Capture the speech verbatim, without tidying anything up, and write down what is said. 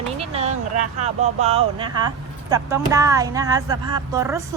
นี้นิดนึงราคาเบาๆนะคะ จับต้องได้นะคะ สภาพตัวรถ